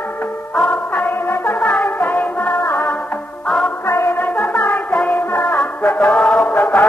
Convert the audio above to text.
ออกไข่และสบายใจมาก ออกไข่และสบายใจมาก กระตอกกระตา